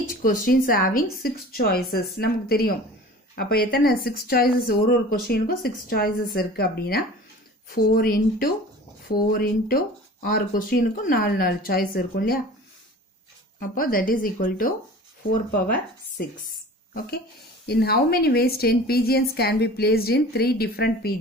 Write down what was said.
Each questions having six choices நமக்கு தெரியும். அப்போ எத்தனை சிக்ஸ் சாய்ஸஸ், ஒரு ஒரு கொஸ்டினுக்கும் சிக்ஸ் சாய்ஸஸ் இருக்குது அப்படின்னா 4 into 4 into 6 கொஸ்டினுக்கும் நாலு நாலு சாய்ஸ் இருக்கும் இல்லையா? அப்போ that is equal to 4 power 6. Okay. In how many ways 10 pigeons can be placed in three different